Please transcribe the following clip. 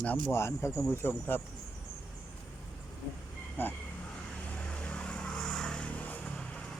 น้ำหวานครับท่านผู้ชมครับ